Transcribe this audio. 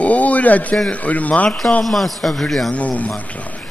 ഒരച്ഛൻ ഒരു മാർത്തോമാ സഭയുടെ അംഗവും മാത്രമാണ്.